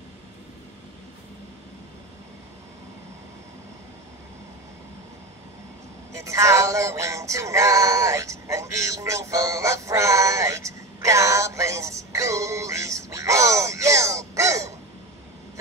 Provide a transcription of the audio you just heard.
It's Halloween tonight, an evening full of fright. Goblins, ghoulies, we all yell boo!